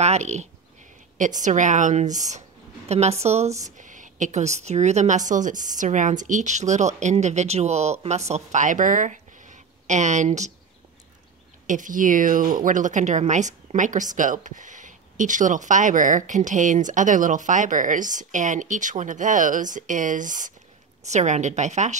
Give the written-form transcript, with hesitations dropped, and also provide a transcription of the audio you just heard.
Body. It surrounds the muscles. It goes through the muscles. It surrounds each little individual muscle fiber. And if you were to look under a microscope, each little fiber contains other little fibers, and each one of those is surrounded by fascia.